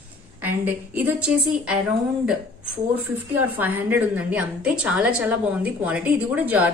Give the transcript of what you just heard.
And ఇది వచ్చేసి around 450 are 500 ఉందండి, అంతే. చాలా చాలా బాగుంది క్వాలిటీ. ఇది కూడా.